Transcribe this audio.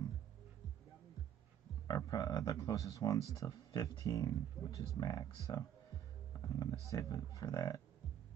Are the closest ones to 15, which is max, so I'm going to save it for that.